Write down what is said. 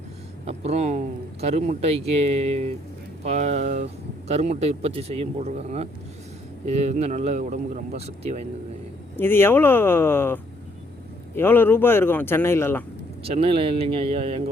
அப்புறம் கருமுட்டைக்கு கருமுட்டை உற்பத்தி செய்யும் போட்டிருக்காங்க. இது வந்து நல்ல உடம்புக்கு ரொம்ப சக்தி வாய்ந்தது. இது எவ்வளோ ரூபாய் இருக்கும் சென்னையிலலாம்? சென்னையில் இல்லைங்க ஐயா, எங்கள்.